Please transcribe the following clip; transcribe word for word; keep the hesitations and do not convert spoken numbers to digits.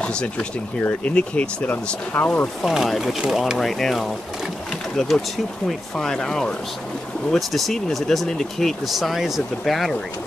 Which is interesting here. It indicates that on this Power five, which we're on right now, it'll go two point five hours. But what's deceiving is it doesn't indicate the size of the battery.